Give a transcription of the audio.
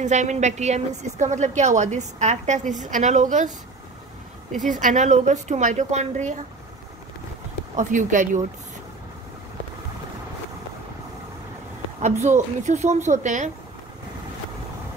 Enzyme in bacteria means इसका मतलब क्या हुआ, this act as, this is analogous to mitochondria of eukaryotes. अब जो मेसोसोम्स होते हैं।